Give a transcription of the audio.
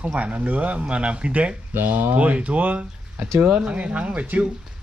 Không phải là nứa mà làm kinh tế. Rồi. Thua thì thua. À, chưa. Thắng thì thắng phải chịu.